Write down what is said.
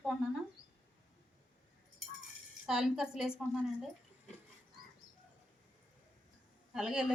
వేసుకుంటున్నాను. తాలింపు ఖర్చులు వేసుకుంటున్నానండి. అలాగే.